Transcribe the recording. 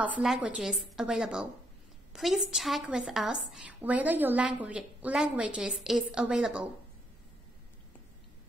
Of languages available. Please check with us whether your languages is available.